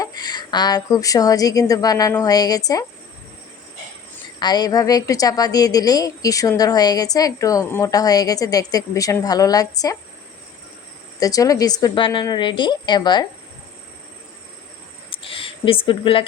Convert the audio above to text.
আর খুব সহজেই কিন্তু বানানো হয়ে গেছে। আর এইভাবে একটু চাপা দিয়ে দিলেই কি সুন্দর হয়ে গেছে, একটু মোটা হয়ে গেছে, দেখতে ভীষণ ভালো লাগছে। তো চলো, বিস্কুট বানানো রেডি। এবার বিস্কুটগুলোকে।